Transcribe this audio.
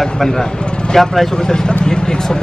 बन रहा है। क्या प्राइस होगा सर इसका? ये 100।